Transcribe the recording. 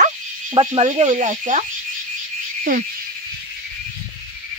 But ಮಲ್ಲಿಗೆ ಹೂವಿಲ್ಲ ಅಷ್ಟೇ.